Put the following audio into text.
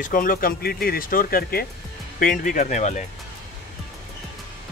इसको हम लोग कम्प्लीटली रिस्टोर करके पेंट भी करने वाले हैं।